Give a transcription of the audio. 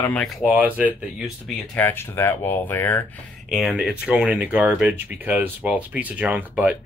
Out of my closet that used to be attached to that wall there, and it's going into garbage because, well, it's a piece of junk, but